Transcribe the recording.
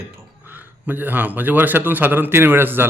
येतो. म्हणजे वर्षातून साधारण 3 वेळेस.